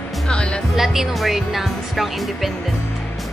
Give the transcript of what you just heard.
Oo, Latin word ng strong independent.